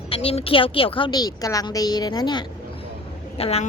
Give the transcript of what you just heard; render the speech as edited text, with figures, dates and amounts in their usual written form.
อันนี้มันเคียวเกี่ยวข้าวดีดกำลังดีเลยนะเนี่ย กำลัง